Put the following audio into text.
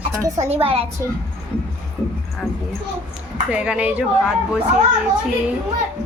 আজকে শনিবার আছে। তো এখানে এই যে ভাত বসিয়ে দিয়েছি।